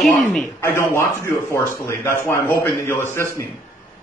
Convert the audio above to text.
Kill me. I don't want to do it forcefully. That's why I'm hoping that you'll assist me.